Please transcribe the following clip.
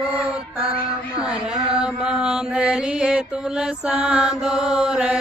मारा बांदरिए तुलसा दोर।